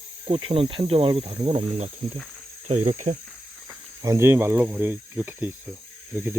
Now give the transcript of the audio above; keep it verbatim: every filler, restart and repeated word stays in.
고추는 탄저 말고 다른 건 없는 것 같은데. 자, 이렇게 완전히 말라버려, 이렇게 돼 있어요. 이렇게.